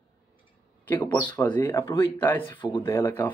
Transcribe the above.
O que que eu posso fazer? Aproveitar esse fogo dela, que é uma